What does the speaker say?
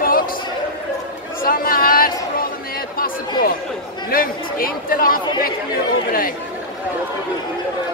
Box. Samma här, sprawla ner, passa på. Lugnt, inte la han få vekten nu över dig.